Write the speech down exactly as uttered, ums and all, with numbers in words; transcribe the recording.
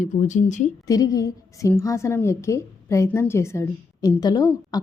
పూజించి తిరిగి సింహాసనం ఎక్కే ప్రయత్నం చేశాడు. ఇంతలో.